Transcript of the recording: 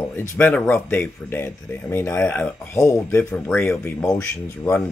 It's been a rough day for Dad today. I mean, a whole different array of emotions running.